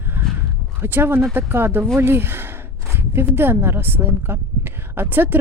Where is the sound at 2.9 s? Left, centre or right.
Right.